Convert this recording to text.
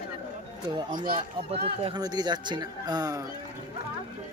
তো আমরা আপাতত এখন ওইদিকে যাচ্ছি না।